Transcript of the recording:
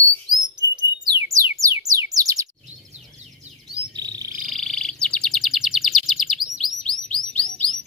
(no speech)